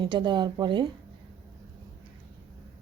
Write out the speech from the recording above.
চিনিটা দেওয়ার পরে।